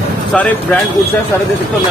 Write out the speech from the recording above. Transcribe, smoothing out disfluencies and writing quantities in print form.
सारे brand goods हैं, सारे देख सकते हो।